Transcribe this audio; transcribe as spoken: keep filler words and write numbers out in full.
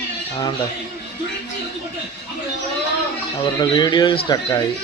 ആണ്ട് അവരുടെ വീഡിയോയും സ്റ്റക്കായി.